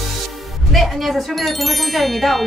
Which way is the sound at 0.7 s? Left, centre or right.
Centre.